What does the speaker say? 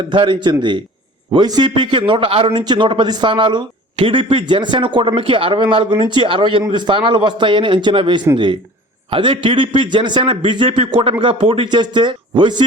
నిర్ధారించింది. వైసీపీకి 106 నుంచి 110 స్థానాలు, టీడీపీ జనసేన కూటమికి 64 నుంచి 68 స్థానాలు వస్తాయని అంచనా వేసింది. అదే టీడీపీ జనసేన బీజేపీ కూటమిగా పోటీ చేస్తే వైసీపీ.